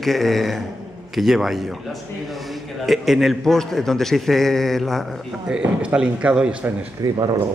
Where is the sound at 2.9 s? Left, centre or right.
Centre.